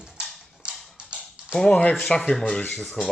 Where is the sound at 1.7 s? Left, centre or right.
Left.